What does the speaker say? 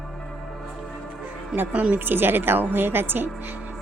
দেখো, আমার মিক্সি জারে দেওয়া হয়ে গেছে।